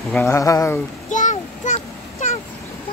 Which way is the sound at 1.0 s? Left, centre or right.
Left.